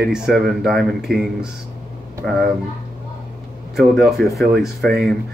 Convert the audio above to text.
87 Diamond Kings, Philadelphia Phillies fame.